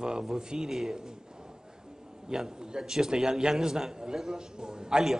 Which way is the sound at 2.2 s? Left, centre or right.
Centre.